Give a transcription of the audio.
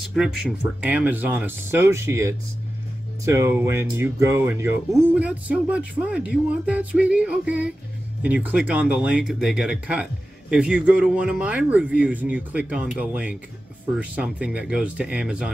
Description for Amazon Associates. So when you go and you go, ooh, that's so much fun. Do you want that, sweetie? Okay. And you click on the link, they get a cut. If you go to one of my reviews and you click on the link for something that goes to Amazon.